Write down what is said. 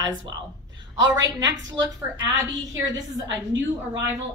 As well. All right, next look for Abby here. This is a new arrival.